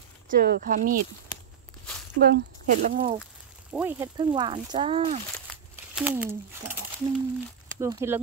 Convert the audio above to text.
เจอค่ะมีด เบิ่งเห็ดละโงก อุ้ย เห็ดผึ้งหวานจ้า นี่ดอกหนึ่ง ดูเห็ดละ